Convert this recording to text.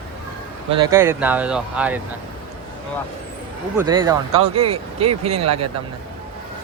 બધા કઈ રીતના આવે તો આ રીતના. વાહ, ઊભું જ રહી જવાનું. કાળું, કેવી કેવી ફિલિંગ લાગે તમને?